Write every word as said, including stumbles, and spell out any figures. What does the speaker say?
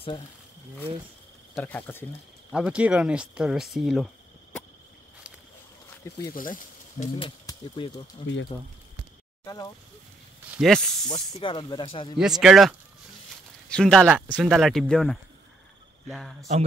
Yes, तर खाएको छुइनँ। अब के गर्नु यस्तो रसिलो। त्यो कुहिएको होला है, यो कुहिएको। कुहिएको। यस। बस्तीका रथ भइरहेको छ। यस केटो, सुन्तला सुन्तला टिप्देऊ न।